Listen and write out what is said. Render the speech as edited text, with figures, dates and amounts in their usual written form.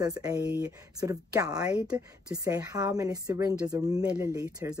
As a sort of guide to say how many syringes or milliliters.